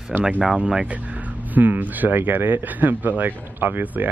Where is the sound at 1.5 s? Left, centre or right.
Right.